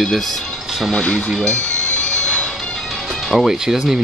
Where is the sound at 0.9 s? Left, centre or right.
Left.